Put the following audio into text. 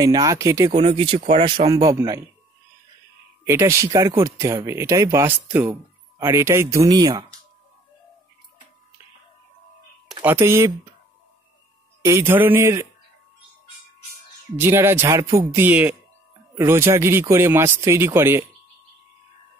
না খেটে কোনো কিছু করা সম্ভব নয়, এটা স্বীকার করতে হবে, এটাই বাস্তব আর এটাই দুনিয়া। অতএব এই ধরনের যিনারা ঝাড়ফুঁক দিয়ে রোজাগিরি করে মাছ তৈরি করে।